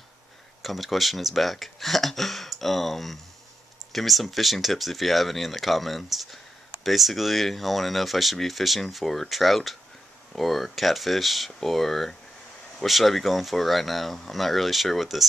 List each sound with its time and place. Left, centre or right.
0.6 s speech: centre